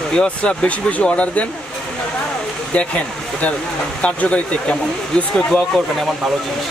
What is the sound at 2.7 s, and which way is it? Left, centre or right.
Speech, left.